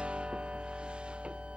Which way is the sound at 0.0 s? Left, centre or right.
Right.